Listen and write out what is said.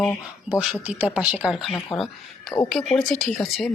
বসতি, তার পাশে কারখানা করা। তো ওকে করেছে ঠিক আছে।